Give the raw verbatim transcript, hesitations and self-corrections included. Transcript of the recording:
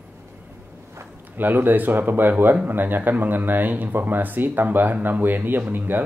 Lalu dari Suara Pembaruan menanyakan mengenai informasi tambahan enam W N I yang meninggal.